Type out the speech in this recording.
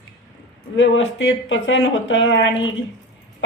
व्यवस्थित पचन होतं आणि.